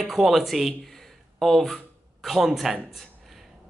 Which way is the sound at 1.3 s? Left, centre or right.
Centre.